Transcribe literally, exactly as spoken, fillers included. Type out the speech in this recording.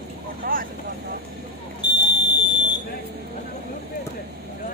Kotok, kotok.